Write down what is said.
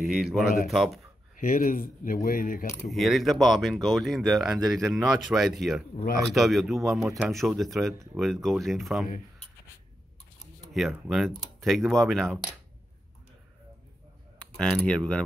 He's one of the top. Here is the way they got to go. Here is the bobbin, goes in there, and there is a notch right here. Right. Octavio, do one more time, show the thread where it goes in from. Okay. Here, we're going to take the bobbin out. And here we're going to